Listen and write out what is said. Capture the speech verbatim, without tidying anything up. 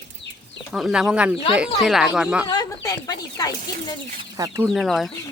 ห้องน้ำห้องงานเคยเคยหลายก่อนบ่ มันเต้นไปดิไก่กินเลยนี่ ขาดทุนแน่ลอย